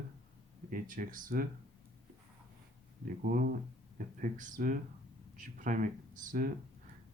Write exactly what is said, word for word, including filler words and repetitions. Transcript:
hx 그리고 fx, g'x.